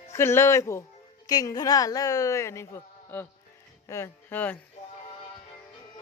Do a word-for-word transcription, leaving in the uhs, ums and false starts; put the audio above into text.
ขึ้นเลยผู้เก่งขนาดเลยอันนี้ผู้เออ เออเออ.